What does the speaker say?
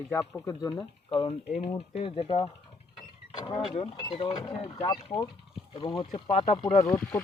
জাপ পোকের জন্য, কারণ এই মুহূর্তে যেটা প্রয়োজন সেটা হচ্ছে জাপ পোক এবং হচ্ছে পাতা পোড়া রোধ।